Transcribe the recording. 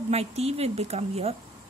My T will become here.